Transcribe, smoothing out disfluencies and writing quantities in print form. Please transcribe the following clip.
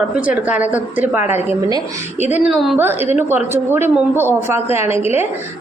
ഉറപ്പിച്ചെടുക്കാനൊക്കെ ഒത്തിരി പാടായിരിക്കും. പിന്നെ ഇതിന് കുറച്ചും കൂടി മുമ്പ് ഓഫാക്കുകയാണെങ്കിൽ.